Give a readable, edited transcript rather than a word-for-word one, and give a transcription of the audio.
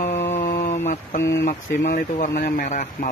Mateng maksimal itu warnanya merah.